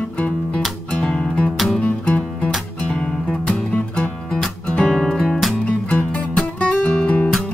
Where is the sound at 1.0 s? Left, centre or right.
Centre.